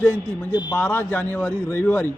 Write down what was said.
जयंती म्हणजे 12 जानेवारी रविवारी.